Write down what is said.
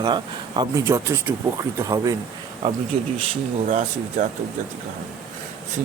আপনি যথেষ্ট উপকৃত হবেন আপনি যদি সিংহ রাশির জাতক জাতিকা হন।